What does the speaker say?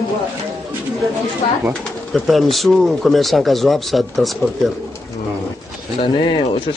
Pépin Michou, commerçant Ankazoabo sady transporteur. Zany hoe ohatra.